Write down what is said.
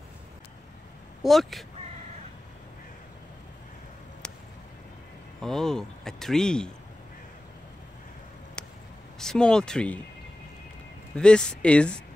Look. Oh, a tree. Small tree. This is